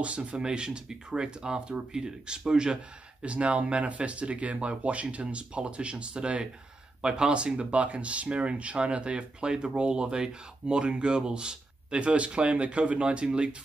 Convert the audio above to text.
Information to be correct after repeated exposure is now manifested again by Washington's politicians today. By passing the buck and smearing China, they have played the role of a modern Goebbels. They first claimed that COVID-19 leaked